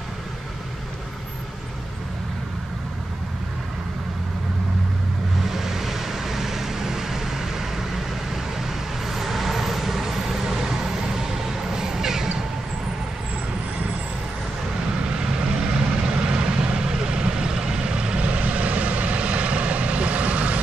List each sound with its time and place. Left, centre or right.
5.5 s vehicle: centre
15.1 s vehicle: right